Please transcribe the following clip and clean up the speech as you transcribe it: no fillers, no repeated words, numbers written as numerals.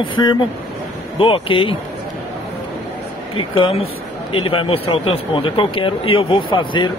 Confirmo, dou OK, clicamos, ele vai mostrar o transponder que eu quero e eu vou fazer